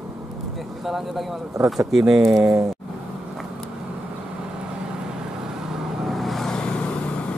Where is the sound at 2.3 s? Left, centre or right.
Right.